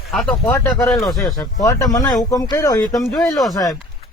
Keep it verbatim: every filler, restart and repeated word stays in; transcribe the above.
આ તો કોર્ટે કરેલો છે સાહેબ. કોર્ટે મને હુકમ કર્યો એ તમે જોઈ લો સાહેબ.